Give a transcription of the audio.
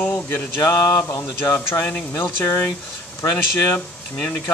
Get a job, on-the-job training, military, apprenticeship, community